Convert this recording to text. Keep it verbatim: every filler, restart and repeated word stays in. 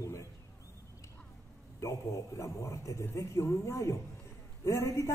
Dopo la morte del vecchio mugnaio, l'eredità.